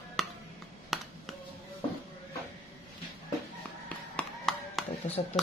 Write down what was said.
Tusok.